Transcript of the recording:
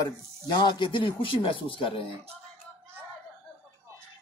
यहाँ के दिली खुशी महसूस कर रहे हैं।